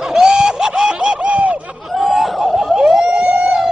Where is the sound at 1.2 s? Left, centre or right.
Right.